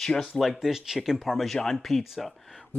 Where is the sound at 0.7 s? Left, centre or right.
Centre.